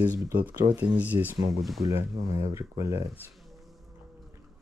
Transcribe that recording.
Здесь буду открывать, они здесь могут гулять. Вон Еврик валяется.